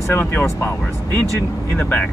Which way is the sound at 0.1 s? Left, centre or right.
Left.